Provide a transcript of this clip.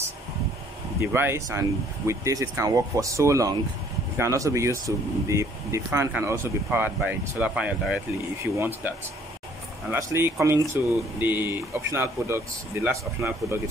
device, and with this it can work for so long. It can also be used to, the fan can also be powered by solar panel directly if you want that. And lastly, coming to the optional products, the last optional product is